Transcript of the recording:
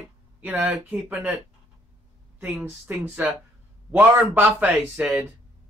You know, keeping it things. Warren Buffett said,